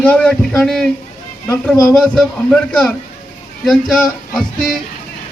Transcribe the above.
गाव या ठिकाणी डॉक्टर बाबासाहेब आंबेडकर यांच्या अस्थि.